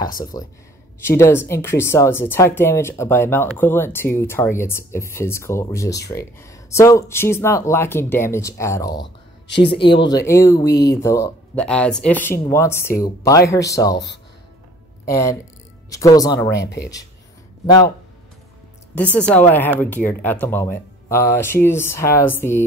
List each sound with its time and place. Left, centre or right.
0.2 s speech: centre
13.9 s speech: left
15.0 s speech: centre
17.6 s speech: centre
19.0 s speech: centre